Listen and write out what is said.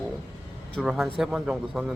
줄을 한 3번 정도 섰는데.